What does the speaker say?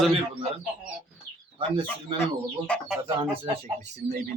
Bir bunların. Anne Silme'nin oğlu bu. Zaten annesine çekmiş. Silmeyi.